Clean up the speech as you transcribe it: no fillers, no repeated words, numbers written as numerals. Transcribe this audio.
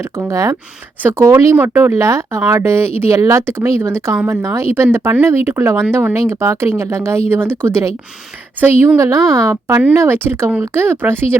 இருக்குங்க. ஸோ கோழி மட்டும் இல்லை, ஆடு இது எல்லாத்துக்குமே இது வந்து காமன் தான். இப்போ இந்த பண்ணை வீட்டுக்குள்ளே வந்த உடனே இங்கே பார்க்குறீங்க இல்லைங்க, இது வந்து குதிரை. ஸோ இவங்கெல்லாம் பண்ணை வச்சுருக்கவங்களுக்கு ப்ரொசீஜர்.